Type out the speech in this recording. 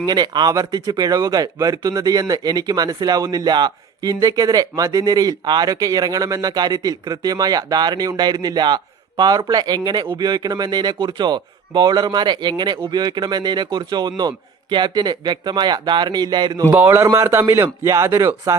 ഇങ്ങനെ ആവർത്തിച്ച് പിഴവുകൾ വരുത്തുന്നത് എന്ന് എനിക്ക് മനസ്സിലാവുന്നില്ല. ഇന്ത്യക്കെതിരെ മധ്യനിരയിൽ ആരൊക്കെ ഇറങ്ങണമെന്ന കാര്യത്തിൽ കൃത്യമായ ധാരണയുണ്ടായിരുന്നില്ല. പവർ പ്ലേ എങ്ങനെ ഉപയോഗിക്കണമെന്നതിനെക്കുറിച്ചോ ബൗളർമാരെ എങ്ങനെ ഉപയോഗിക്കണമെന്നതിനെക്കുറിച്ചോ ഒന്നും ക്യാപ്റ്റന് വ്യക്തമായ ധാരണയില്ലായിരുന്നു. ബൗളർമാർ തമ്മിലും യാതൊരു